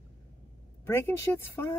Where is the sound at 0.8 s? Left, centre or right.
Centre.